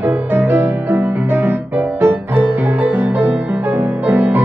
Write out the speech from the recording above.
(no speech)